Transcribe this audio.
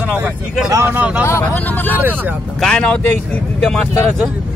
नाव काय इकडे? नाव नाव नाव सांगा. काय नाव त्या मास्तराचं?